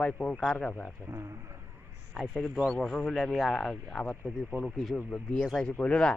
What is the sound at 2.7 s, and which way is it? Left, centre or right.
Speech, centre.